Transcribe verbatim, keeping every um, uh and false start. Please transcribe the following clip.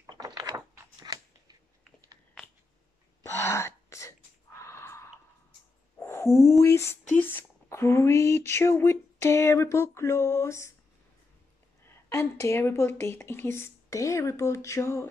But who is this creature with terrible claws and terrible teeth in his terrible jaws?